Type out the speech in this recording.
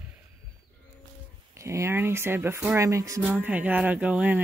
Okay, Arnie said before I mix milk, I gotta go in